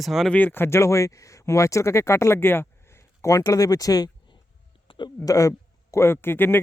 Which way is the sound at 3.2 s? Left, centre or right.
Left.